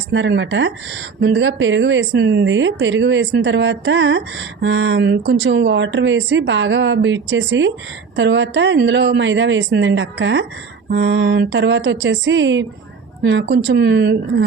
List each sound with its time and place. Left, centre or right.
0.1 s speech: right